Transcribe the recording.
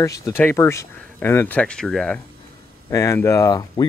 The tapers, and then texture guy. And we